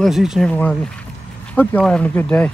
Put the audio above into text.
Bless each and every one of you. Hope y'all are having a good day.